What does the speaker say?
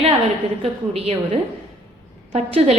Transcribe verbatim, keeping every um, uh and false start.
அவருக்கு இருக்கக்கூடிய ஒரு பற்றுதலை.